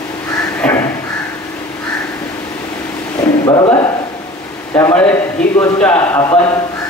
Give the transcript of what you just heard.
बरोबर? त्यामुळे ही गोष्ट आपण.